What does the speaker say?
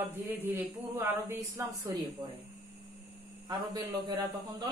ধীরে ধীরে পুরো আরবে ইসলাম ছড়িয়ে পড়ে। আরবের লোকেরা তখন দলে।